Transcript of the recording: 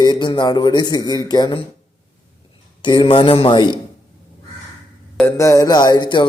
പേരിൽ നടപടി സ്വീകരിക്കാനും തീരുമാനമായി. എന്തായാലും 1000.